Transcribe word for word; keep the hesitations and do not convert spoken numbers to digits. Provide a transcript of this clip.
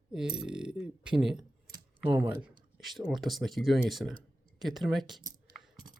E, pini normal işte ortasındaki gönyesine getirmek.